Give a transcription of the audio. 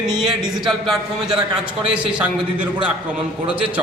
নিয়ে ডিজিটাল প্ল্যাটফর্মে যারা কাজ করে সেই সাংবাদিকদের উপরে আক্রমণ করেছে।